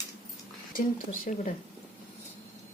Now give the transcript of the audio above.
ತಿಂದು ತೋರಿಸೇ ಬಿಡ.